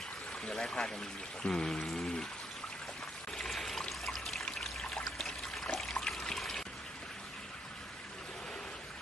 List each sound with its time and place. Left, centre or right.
0.4 s a sound: centre
3.3 s trickle: centre
5.7 s water: centre